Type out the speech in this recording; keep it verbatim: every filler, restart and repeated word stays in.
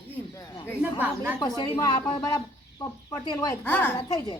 એમ. એમને ભાવના પસેડીમાં આપણે બધા પ- પટેલ હોય તો થઈ જાય.